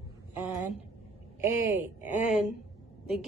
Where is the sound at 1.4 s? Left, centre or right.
Centre.